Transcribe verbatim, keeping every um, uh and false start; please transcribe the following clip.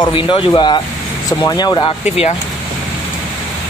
Power window juga semuanya udah aktif ya.